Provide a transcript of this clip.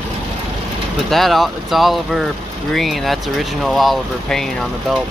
But it's Oliver Green. That's original Oliver paint on the belt.